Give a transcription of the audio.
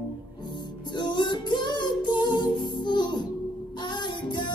To a goddamn fool. I